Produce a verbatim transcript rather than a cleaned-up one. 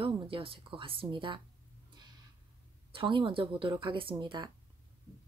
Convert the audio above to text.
문제였을 것 같습니다. 정의 먼저 보도록 하겠습니다.